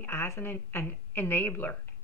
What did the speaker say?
As an enabler.